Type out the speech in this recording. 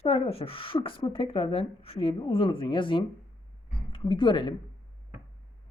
Şimdi arkadaşlar, şu kısmı tekrar ben şuraya bir uzun uzun yazayım. Bir görelim.